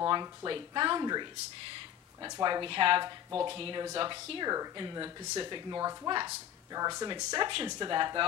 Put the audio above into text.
Plate boundaries. That's why we have volcanoes up here in the Pacific Northwest. There are some exceptions to that, though.